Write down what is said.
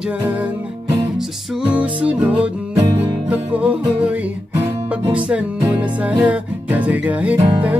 Dyan. Sa susunod na punta ko'y pagbuksan mo na sana, kasi kahit